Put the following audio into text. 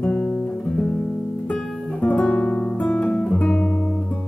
(no speech)